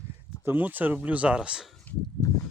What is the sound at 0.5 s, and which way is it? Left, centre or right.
Speech, right.